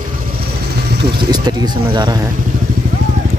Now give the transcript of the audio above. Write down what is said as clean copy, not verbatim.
तो इस तरीके से नज़ारा है।